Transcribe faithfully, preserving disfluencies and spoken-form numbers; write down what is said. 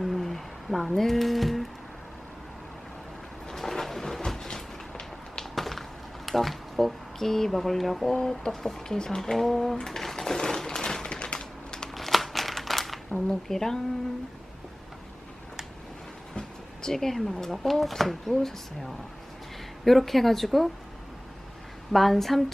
마늘, 떡볶이 먹으려고 떡볶이 사고, 어묵이랑 찌개 해 먹으려고 두부 샀어요. 요렇게 해가지고 만 삼천.